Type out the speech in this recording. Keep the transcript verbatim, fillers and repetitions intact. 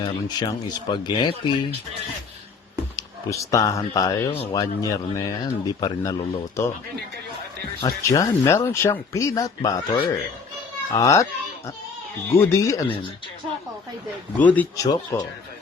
Meron siyang spaghetti. Pustahan tayo. One year na yan. Hindi pa rin naluluto. At yan, meron siyang peanut butter. At uh, goodie, ano yun? Choco kay Deg. Goody Choco.